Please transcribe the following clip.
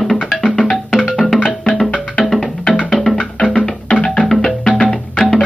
(no speech)